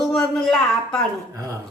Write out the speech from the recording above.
എന്നുള്ള ആപ്പാണ്.